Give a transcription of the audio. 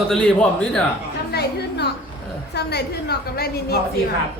ตเตอรี่พร้อมนี่เนี่ย ซ้ำใดทึ่นเนาะ ซ้ำใดทึ่นเนาะกำไรนิดๆสิ ครับ